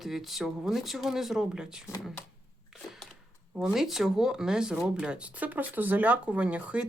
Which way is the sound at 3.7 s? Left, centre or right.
Centre.